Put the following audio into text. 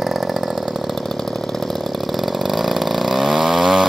(no speech)